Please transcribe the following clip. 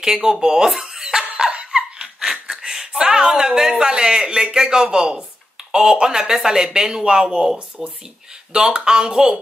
Kegel balls. Ça, on appelle ça les Kegel balls. Oh, on appelle ça les Ben Wa Walls aussi. Donc, en gros,